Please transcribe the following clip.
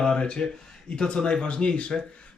Galarecie. I to, co najważniejsze,